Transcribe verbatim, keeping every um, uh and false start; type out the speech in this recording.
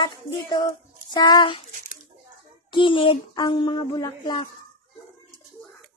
At dito sa gilid ang mga bulaklak.